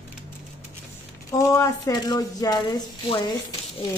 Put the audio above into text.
O hacerlo ya después.